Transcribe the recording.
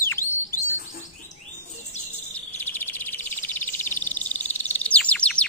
(no speech)